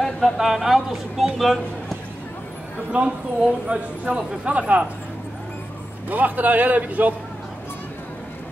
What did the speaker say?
Dat na een aantal seconden de brand gewoon uit zichzelf weer verder gaat. We wachten daar heel eventjes op.